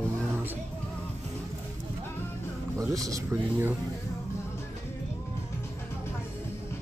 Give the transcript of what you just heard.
Oh, this is pretty new.